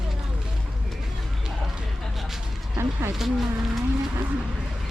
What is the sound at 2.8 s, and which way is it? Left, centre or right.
Speech, right.